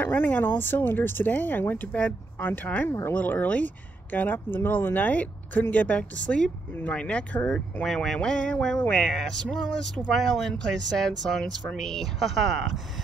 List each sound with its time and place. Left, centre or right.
0.0 s speech: left
7.8 s a sound: centre
9.1 s speech: centre